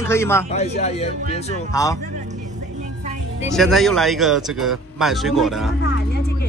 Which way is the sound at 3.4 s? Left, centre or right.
Centre.